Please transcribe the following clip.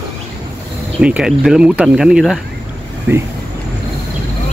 Nih kayak di dalam hutan kan kita. Nih.